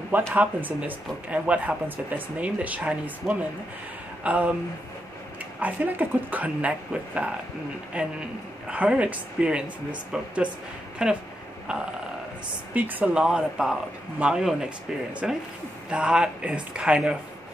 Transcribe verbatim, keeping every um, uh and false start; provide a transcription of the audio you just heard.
What happens in this book and what happens with this nameless Chinese woman, um, I feel like I could connect with that, and, and her experience in this book just kind of uh, speaks a lot about my own experience, and I think that is kind of